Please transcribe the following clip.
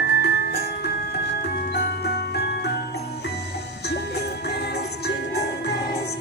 Jingle bells, jingle bells.